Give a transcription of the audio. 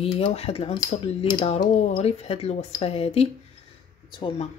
هي واحد العنصر اللي ضروري في هذه الوصفة هذه، الثومه.